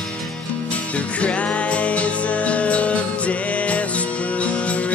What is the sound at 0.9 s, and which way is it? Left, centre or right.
Music, left.